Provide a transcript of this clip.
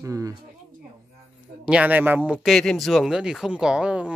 Ừ. Nhà này mà một kê thêm giường nữa thì không có.